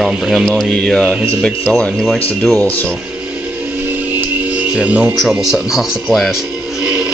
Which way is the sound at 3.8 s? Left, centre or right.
Centre.